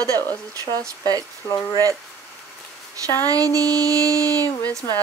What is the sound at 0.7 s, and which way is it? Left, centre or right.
Music, right.